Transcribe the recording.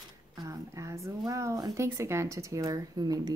as well. And thanks again to Taylor who made